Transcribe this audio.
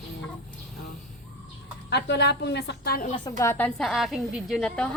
Ayan. Oh. At wala pong nasaktan o nasugatan sa aking video na to.